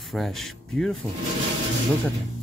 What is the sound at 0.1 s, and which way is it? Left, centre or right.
Speech, centre.